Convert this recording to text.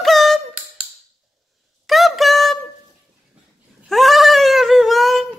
Come. Come, come. Hi, everyone.